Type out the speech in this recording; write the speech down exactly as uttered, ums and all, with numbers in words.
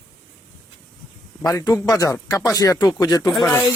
বাড়ি টুক বাজার, কাপাসিয়া টুক, ওই যে টুক বাজার।